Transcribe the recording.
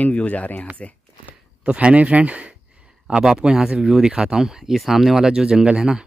View जा रहे हैं यहाँ से। तो फाइनली फ्रेंड अब आपको यहाँ से व्यू दिखाता हूँ। ये सामने वाला जो जंगल है ना,